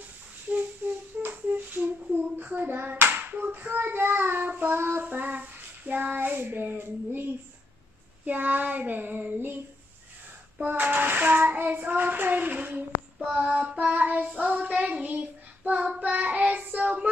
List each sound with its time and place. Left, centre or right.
1.2 s child singing: right
5.0 s child singing: right
8.3 s child singing: right
10.7 s child singing: right
13.3 s child singing: right